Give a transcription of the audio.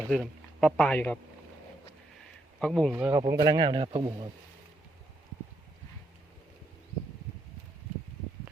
ซื้อปลาปลาอยู่ครับ ผักบุ้งนะครับผมกำลังงามนะครับผักบุ้งครับ